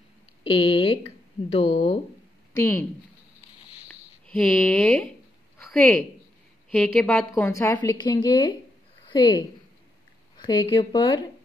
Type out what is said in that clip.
1 2 3। हे खे। हे के बाद कौन सा हर्फ लिखेंगे? खे। खे के ऊपर।